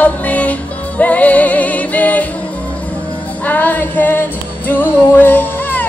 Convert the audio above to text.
Me, baby, I can't do it.